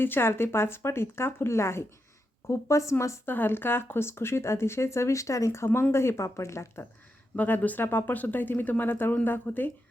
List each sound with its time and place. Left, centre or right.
0.0 s speech: left
3.2 s speech: left
7.3 s speech: left